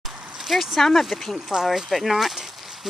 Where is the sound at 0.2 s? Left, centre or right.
Centre.